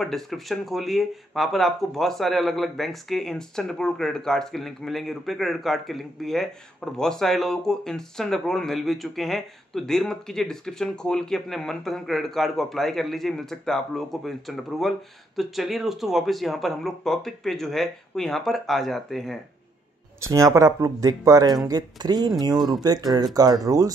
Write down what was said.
Description खोलिए, वहाँ पर आपको बहुत सारे अलग अलग बैंक्स के instant approval credit cards के लिंक मिलेंगे, रुपे क्रेडिट कार्ड के लिंक भी है और बहुत सारे लोगों को इंस्टेंट अप्रूवल मिल भी चुके हैं। तो देर मत कीजिए, डिस्क्रिप्शन खोल के अपने मनपसंद क्रेडिट कार्ड को अप्लाई कर लीजिए, मिल सकता है आप लोगों को भी इंस्टेंट अप्रूवल। तो चलिए दोस्तों, वापस यहाँ पर हम लोग टॉपिक पे जो है वो यहाँ पर आ जाते हैं। तो यहाँ पर आप लोग देख पा रहे होंगे 3 new RuPay credit card rules.